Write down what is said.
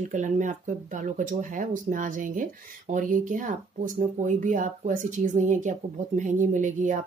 Colour में आपके बालों का जो है उसमें आ जाएंगे। और ये क्या है, आपको उसमें कोई भी आपको ऐसी चीज़ नहीं है कि आपको बहुत महंगी मिलेगी, आप।